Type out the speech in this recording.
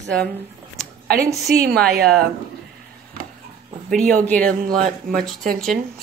I didn't see my video get much attention.